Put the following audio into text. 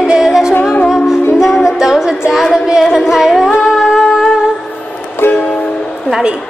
别再说我，听到的都是假的，别喊太多。哪里？